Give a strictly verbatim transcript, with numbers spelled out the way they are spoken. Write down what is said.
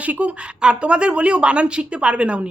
শিখুক। আর তোমাদের বলি, ও বানান শিখতে পারবে না উনি।